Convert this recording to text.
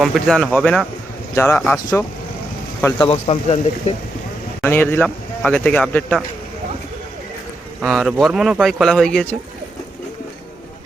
Competition হবে না। যারা আসছো ফলতা বক্স কম্পিটিশান দেখতে, জানিয়ে দিলাম আগে থেকে আপডেটটা। আর বর্মনও প্রায় খোলা হয়ে গিয়েছে।